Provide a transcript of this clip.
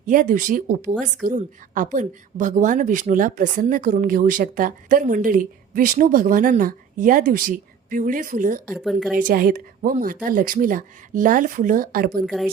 या दिवशी उपवास करून आपण भगवान विष्णूला प्रसन्न करून घेऊ शकता. तर मंडळी, विष्णू भगवानांना या दिवशी पिवळे फुलं अर्पण करायचे आहेत व माता लक्ष्मीला लाल फुलं अर्पण करायची.